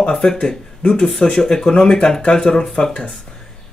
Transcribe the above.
Affected due to socio-economic and cultural factors.